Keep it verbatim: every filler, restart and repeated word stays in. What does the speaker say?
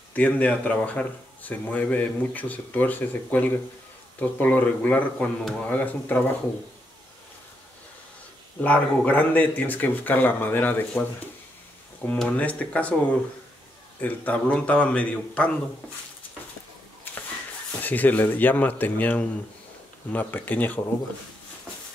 Tiende a trabajar, se mueve mucho, se tuerce, se cuelga. Entonces, por lo regular, cuando hagas un trabajo largo, grande, tienes que buscar la madera adecuada. Como en este caso, el tablón estaba medio pando, así se le llama, tenía un, una pequeña joroba.